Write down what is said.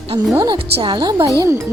అమ్మో, నాకు చాలా భయం.